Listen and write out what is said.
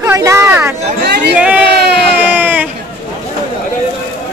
इधर ये।